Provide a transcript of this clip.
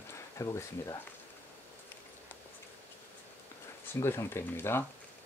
해보겠습니다. 싱글 상태입니다.